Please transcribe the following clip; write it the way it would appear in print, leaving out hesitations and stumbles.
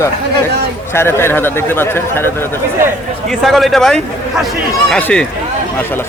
4500 দেখতে পাচ্ছেন, 4500। কি ছাগল এটা ভাই? খাসি। খাসি, মাশাআল্লাহ।